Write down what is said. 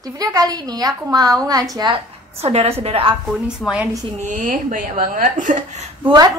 Di video kali ini aku mau ngajak saudara-saudara aku nih semuanya di sini banyak banget buat